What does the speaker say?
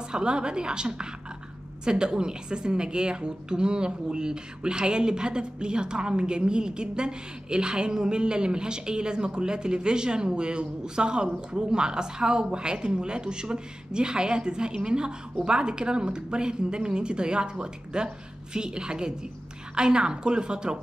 اصحى لها بدري عشان احققها. صدقوني إحساس النجاح والطموح والحياة اللي بهدف ليها طعم جميل جدا. الحياة الممله اللي ملهاش اي لازمه، كلها تلفزيون وسهر وخروج مع الأصحاب وحياه المولات وال shopping، دي حياة هتزهقي منها، وبعد كده لما تكبري هتندمي ان انت ضيعتي وقتك ده في الحاجات دي. اي نعم كل فترة.